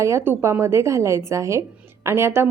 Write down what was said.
या तुपामध्ये घालायचं आहे. आणि आता